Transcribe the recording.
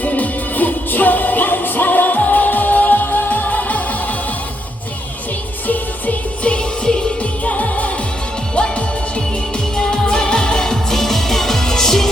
훔쳐간 사람. 찐찐찐찐찐이야, 완전이야.